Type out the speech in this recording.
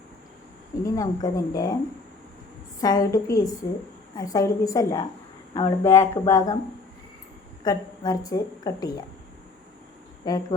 ഇനി നമുക്കതിന്റെ സൈഡ് പീസല്ല, നമ്മൾ ബാക്ക് ഭാഗം വരച്ച് കട്ട് ചെയ്യാം. ബാക്ക്.